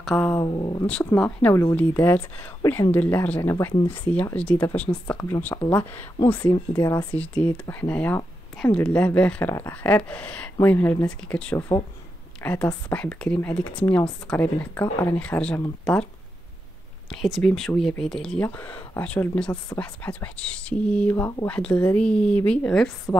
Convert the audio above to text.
ونشطنا حنا والوليدات، والحمد لله رجعنا بواحد النفسية جديدة باش نستقبلوا ان شاء الله موسم دراسي جديد، وحنايا الحمد لله بخير على خير. المهم هنا البنات كي كتشوفوا هذا الصباح بكري مع ديك 8:30 تقريبا هكا راني خارجه من الدار، حيت بيم شوية بعيد عليا. وعرفتوا البنات هاد الصباح صبحات واحد الشتيوه واحد الغريبي غير في الصباح.